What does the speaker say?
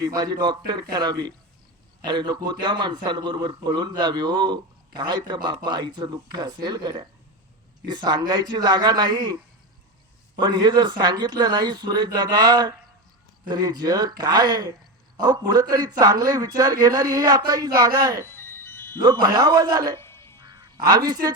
माझी डॉक्टर करावी. अरे नको त्या माणसांबरोबर पळून जावी हो. काय त्या बापा आईचं दुःख असेल गड्या, ही सांगायची जागा नाही. पण हे जर सांगितलं नाही सुरेश दादा, तर हे जग काय आहे? अहो, कुठंतरी चांगले विचार घेणारी ही आता ही जागा आहे. लोक भयावह झाले आयुष्य.